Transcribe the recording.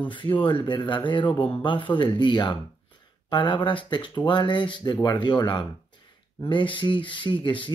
Anunció el verdadero bombazo del día. Palabras textuales de Guardiola. Messi sigue.